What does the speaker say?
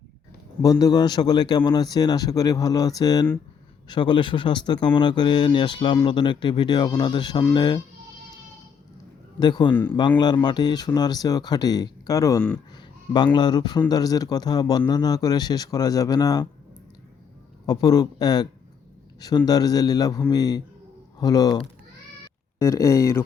বন্ধুগণ, সকলে কেমন আছেন? আশা করি ভালো আছেন। সকলে সুস্বাস্থ্য কামনা করে নিয়ে আসলাম নতুন একটি ভিডিও আপনাদের সামনে। দেখুন, বাংলার মাটি সোনার চেয়েও খাঁটি, কারণ বাংলার রূপ সৌন্দর্যের কথা বর্ণনা করে শেষ করা যাবে না। অপরূপ এক সৌন্দর্যের লীলাভূমি হলো এই রূপ।